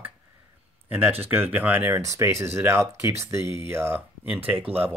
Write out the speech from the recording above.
And that just goes behind there and spaces it out, keeps the intake level.